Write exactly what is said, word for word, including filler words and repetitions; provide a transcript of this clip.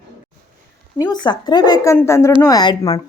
ನೀವು ಸಕ್ಕರೆ ಬೇಕಂತಂದ್ರೂ ಆ್ಯಡ್ ಮಾಡ್ಕೊ.